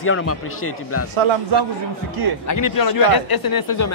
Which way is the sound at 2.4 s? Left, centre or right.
Left.